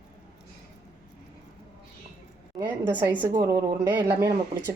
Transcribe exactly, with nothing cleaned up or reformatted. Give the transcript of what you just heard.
இந்த சைஸுக்கு ஒரு ஒரு உருண்டை எல்லாமே நம்ம பிடிச்சி.